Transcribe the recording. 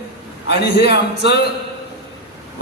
आणि हे आमचं.